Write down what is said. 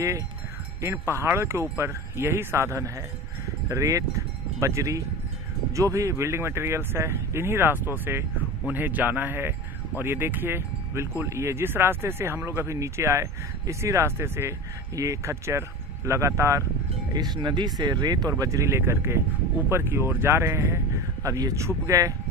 ये इन पहाड़ों के ऊपर यही साधन है, रेत, बजरी, जो भी बिल्डिंग मटेरियल्स है, इन्हीं रास्तों से उन्हें जाना है। और ये देखिए, बिल्कुल ये जिस रास्ते से हम लोग अभी नीचे आए, इसी रास्ते से ये खच्चर लगातार इस नदी से रेत और बजरी लेकर के ऊपर की ओर जा रहे हैं। अब ये छुप गए।